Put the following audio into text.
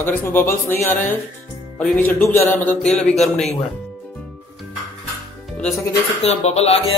अगर इसमें बबल्स नहीं आ रहे हैं और ये नीचे डूब जा रहा है, मतलब तेल अभी गर्म नहीं हुआ है। तो जैसा कि देख सकते हैं आप, बबल आ गया।